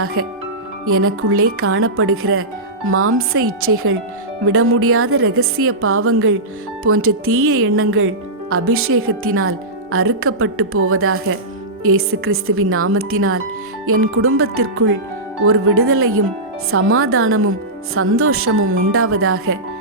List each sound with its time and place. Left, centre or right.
0.0 s a woman's voice: right